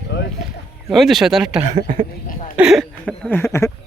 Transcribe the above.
ওই তো শয়তান একটা।